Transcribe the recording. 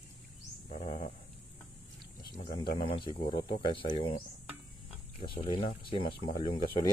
Para mas maganda naman siguro to kaysa yung gasolina kasi mas mahal yung gasolina.